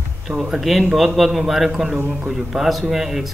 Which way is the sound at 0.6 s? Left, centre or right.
Centre.